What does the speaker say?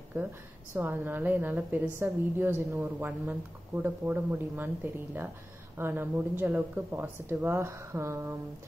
இருக்குது. ஸோ அதனால் என்னால் பெருசாக வீடியோஸ் இன்னும் ஒரு 1 மந்த்க்கு கூட போட முடியுமான்னு தெரியல. நான் முடிஞ்ச அளவுக்கு பாசிட்டிவாக.